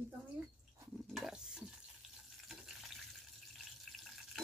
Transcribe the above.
Gas.